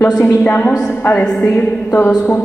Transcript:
Los invitamos a decir todos juntos.